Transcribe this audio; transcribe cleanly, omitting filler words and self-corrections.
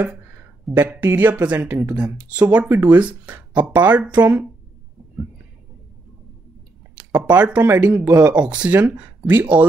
Bacteria present into them. So what we do is, apart from adding oxygen, we